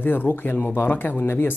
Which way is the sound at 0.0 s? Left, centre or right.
Left.